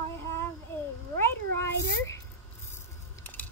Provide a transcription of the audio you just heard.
I have a Red Ryder.